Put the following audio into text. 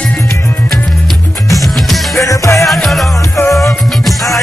Bene gbe ya dọlọ ko.